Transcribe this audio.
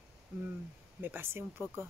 Me pasé un poco.